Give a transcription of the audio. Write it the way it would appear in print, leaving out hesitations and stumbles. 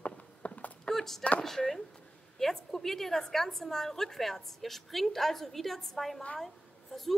Gut, Dankeschön. Jetzt probiert ihr das Ganze mal rückwärts. Ihr springt also wieder zweimal, versucht